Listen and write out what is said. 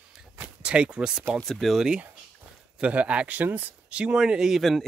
take responsibility for her actions. She won't even